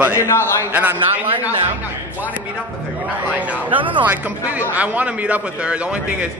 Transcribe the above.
And you're not lying And I'm not lying now. You want to meet up with her. You're not lying now. No, no, no. I want to meet up with her. The only thing is,